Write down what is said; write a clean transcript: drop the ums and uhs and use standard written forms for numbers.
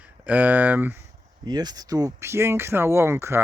Jest tu piękna łąka.